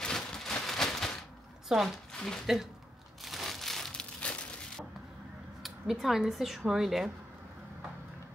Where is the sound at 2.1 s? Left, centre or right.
Centre.